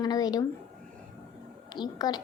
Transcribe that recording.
അങ്ങനെ വരും. ഈ കുറച്ച്.